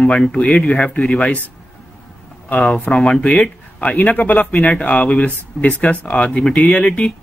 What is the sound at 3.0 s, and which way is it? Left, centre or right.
Speech, centre.